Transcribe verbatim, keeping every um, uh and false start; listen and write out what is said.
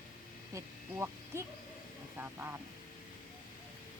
เห็ดปวกจิกภาษาบ้าน